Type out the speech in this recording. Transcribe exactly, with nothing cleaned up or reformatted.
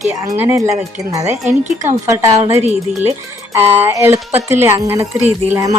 അങ്ങനെയല്ല വെക്കുന്നത്. എനിക്ക് കംഫർട്ടാവുന്ന രീതിയിൽ, എളുപ്പത്തിൽ, അങ്ങനത്തെ രീതിയിലാണ്.